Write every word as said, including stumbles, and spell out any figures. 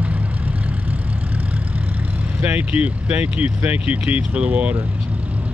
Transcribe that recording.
Thank you, thank you, thank you, Keith, for the water.